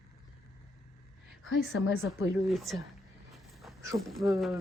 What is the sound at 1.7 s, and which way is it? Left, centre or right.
Speech, left.